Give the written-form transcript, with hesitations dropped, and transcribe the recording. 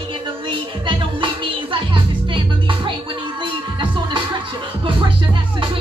In the lead, that only means I have his family pray when he leave. That's on the stretcher, but pressure, that's a good.